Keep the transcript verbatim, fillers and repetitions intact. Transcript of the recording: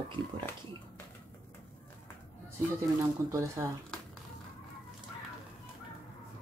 Pouquinho por aqui. Assim já terminamos com toda essa.